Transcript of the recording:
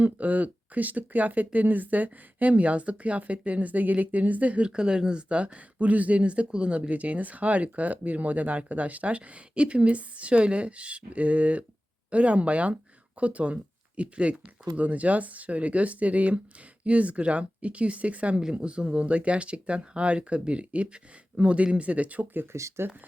Kışlık kıyafetlerinizde hem yazlık kıyafetlerinizde, yeleklerinizde, hırkalarınızda, bluzlarınızda kullanabileceğiniz harika bir model arkadaşlar. İpimiz şöyle Ören Bayan koton iple kullanacağız. Şöyle göstereyim. 100 gram 280 milim uzunluğunda gerçekten harika bir ip. Modelimize de çok yakıştı.